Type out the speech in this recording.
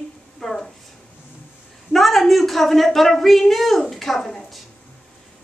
Rebirth. Not a new covenant, but a renewed covenant.